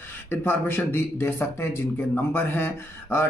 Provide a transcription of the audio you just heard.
Information दे सकते हैं, जिनके नंबर हैं।